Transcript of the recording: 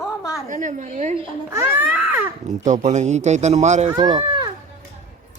તો પણ એ કઈ તને મારે થોડો.